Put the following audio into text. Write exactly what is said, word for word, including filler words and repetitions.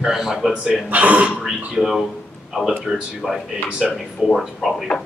Comparing, like, let's say a ninety-three kilo uh, lifter to like a seventy-four, it's probably